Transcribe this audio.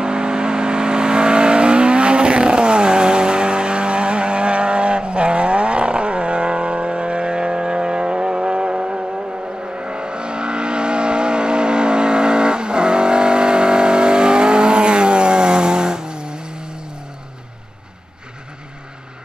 (no speech)